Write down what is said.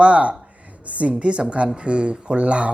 ว่าสิ่งที่สำคัญคือคนลาว